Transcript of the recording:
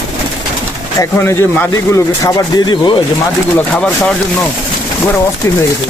এখন এই যে মাদিগুলোকে খাবার দিয়ে দিব, এই যে মাদিগুলো খাবার খাওয়ার জন্য পুরো অস্থির হয়ে গেছে।